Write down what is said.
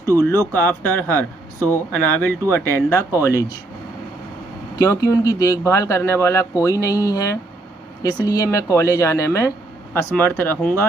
To look after her so unable to attend the college. क्योंकि उनकी देखभाल करने वाला कोई नहीं है, इसलिए मैं कॉलेज आने में असमर्थ रहूँगा।